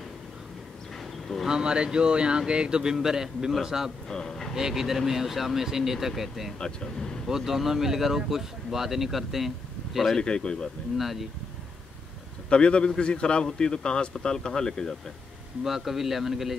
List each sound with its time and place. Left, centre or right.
1.5 s speech: centre
4.1 s a sound: centre
4.6 s speech: centre
6.6 s a man's voice: centre
7.2 s speech: centre
10.1 s a man's voice: centre
11.0 s speech: centre
12.4 s a man's voice: left
15.6 s speech: centre